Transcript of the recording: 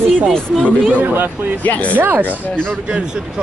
See this movie? Left, please. Yes. Yes. You know the guy that said the